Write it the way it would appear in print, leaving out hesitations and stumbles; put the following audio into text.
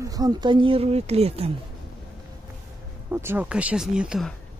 Фонтанирует летом. Вот жалко, сейчас нету.